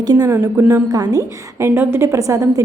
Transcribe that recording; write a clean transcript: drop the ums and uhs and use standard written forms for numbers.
దొరికిందని అనుకున్నాం, కానీ end of the day ప్రసాదం.